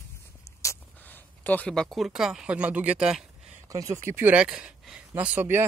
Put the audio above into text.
To chyba kurka, choć ma długie te końcówki piórek na sobie.